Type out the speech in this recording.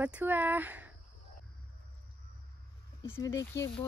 बथुआ। इसमें देखिए।